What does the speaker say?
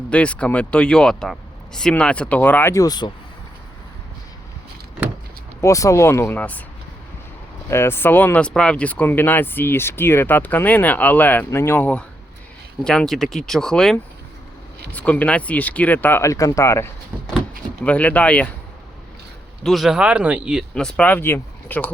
Дисками Toyota 17-го радіусу. По салону в нас. Салон насправді з комбінації шкіри та тканини, але на нього натягнуті такі чохли з комбінації шкіри та алькантари. Виглядає дуже гарно і насправді чохли.